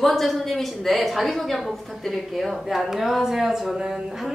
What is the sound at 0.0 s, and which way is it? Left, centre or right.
A woman's voice, centre.